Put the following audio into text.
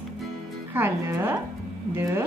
Color the